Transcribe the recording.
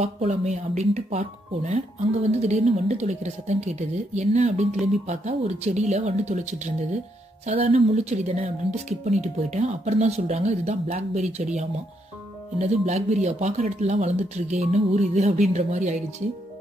Walk போகலாமே அப்படின்ட்டு park போனேன். அங்கே வந்து திடீர்னு வண்டு தொலைக்கிற சத்தம் கேட்டது. என்ன அப்படின்னு திரும்பி பார்த்தா ஒரு செடியில் வண்டு தொலைச்சிட்டு இருந்தது. சாதாரண முழு செடி தானே அப்படின்ட்டு ஸ்கிப் பண்ணிட்டு போயிட்டேன். அப்புறம் தான் சொல்கிறாங்க இதுதான் பிளாக்பெரி செடியாமா. என்னது பிளாக்பெரியா, பார்க்குற இடத்துலலாம் வளர்ந்துட்டு இருக்கே, என்ன ஊர் இது அப்படின்ற மாதிரி ஆயிடுச்சு.